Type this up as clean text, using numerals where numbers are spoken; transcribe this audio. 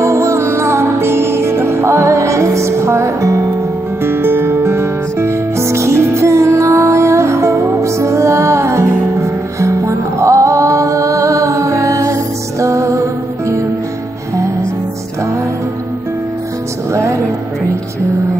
Will not be the hardest part. It's keeping all your hopes alive when all the rest of you has died. So let it break your